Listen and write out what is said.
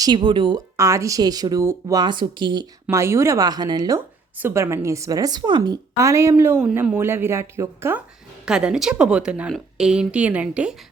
శివుడు, ఆదిశేషుడు, వాసుకి, మయూర వాహనంలో సుబ్రహ్మణ్యేశ్వర స్వామి. ఆలయంలో ఉన్న మూల విరాట్ యొక్క కథను చెప్పబోతున్నాను. ఏంటి అనంటే,